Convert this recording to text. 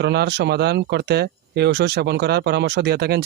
যন্ত্রণার সমাধান করতে এই ওষুধ সেবন করার পরামর্শ দিয়ে থাকেন।